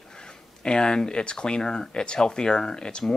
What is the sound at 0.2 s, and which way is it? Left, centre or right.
Speech, left.